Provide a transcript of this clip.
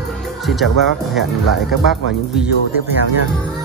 Xin chào các bác, hẹn lại các bác vào những video tiếp theo nhé.